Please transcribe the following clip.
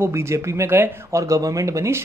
वो बीजेपी में गए और गवर्नमेंट बनी।